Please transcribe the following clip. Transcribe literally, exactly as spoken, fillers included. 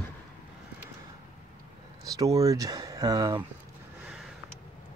Storage. Um,